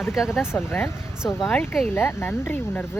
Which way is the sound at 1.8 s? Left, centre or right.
Left.